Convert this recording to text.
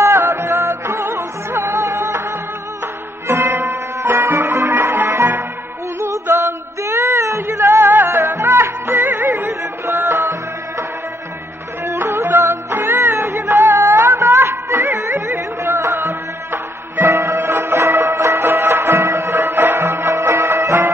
Harda dolsa, unudan deyiləm əhdil qanı, unudan deyiləm əhdil qanı.